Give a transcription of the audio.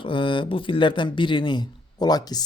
Bu fillerden birini ola ki.